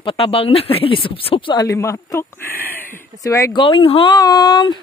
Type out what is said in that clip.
Patabang na kay gisupsop sa alimatok. So we're going home.